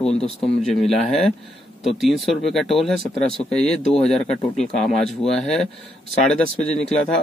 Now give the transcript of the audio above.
Toll दोस्तों मुझे मिला है। तो 300 रुपये का टोल है, 1700 का ये, 2000 का टोटल काम आज हुआ है। 10:30 बजे निकला था।